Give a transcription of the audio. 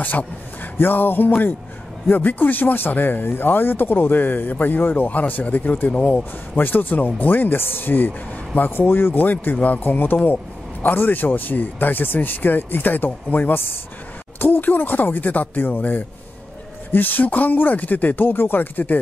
した。いやー、ほんまに、いや、びっくりしましたね。ああいうところで、やっぱりいろいろ話ができるっていうのも、まあ、一つのご縁ですし、まあ、こういうご縁っていうのは今後ともあるでしょうし、大切にしていきたいと思います。東京の方も来てたっていうのをね、1週間ぐらい来てて、東京から来てて。